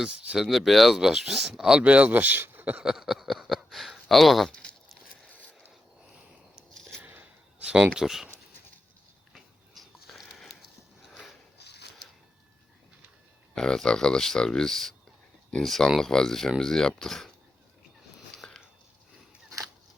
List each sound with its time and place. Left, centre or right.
0.0 s speech: centre
0.3 s speech: centre
1.8 s speech: right
2.4 s a sound: right
2.8 s speech: centre
5.3 s mechanisms: left
7.6 s speech: centre
9.3 s sniff: centre
13.6 s speech: centre
18.4 s biting: centre